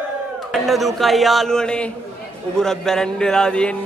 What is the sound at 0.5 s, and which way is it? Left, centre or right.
A man's voice, centre.